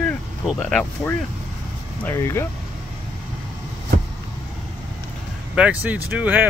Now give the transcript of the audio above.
Pull that out for you. There you go. Back seats do have